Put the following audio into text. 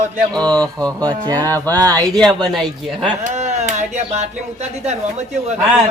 એટલે ઓહો, જ્યાં ભા આઈડિયા બનાવી ગયા હા. હા, આઈડિયા બાટલી ઉતારી દીધા ને આમાં કેવું હોય? હા.